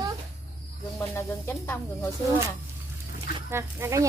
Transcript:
Gừng mình là gừng chính tông, gừng hồi xưa nè. Nè cả nhà.